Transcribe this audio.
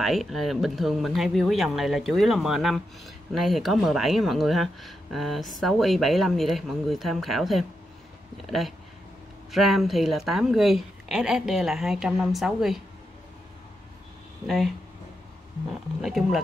Là bình thường mình hay view cái dòng này là chủ yếu là M5, nay thì có M7 nha mọi người ha. 6i75 gì đây, mọi người tham khảo thêm. Đây, RAM thì là 8 GB, SSD là 256 GB. Đây, nói chung là.